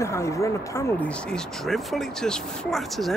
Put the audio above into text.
Behaviour on the panel is dreadful. It's as flat as